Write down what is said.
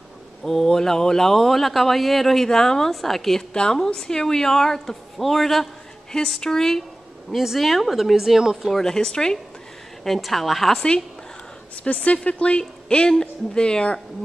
Hola, hola, hola, caballeros y damas. Aquí estamos. Here we are at the Florida History Museum, or the Museum of Florida History in Tallahassee, specifically in their